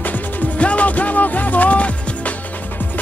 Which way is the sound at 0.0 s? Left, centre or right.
Left.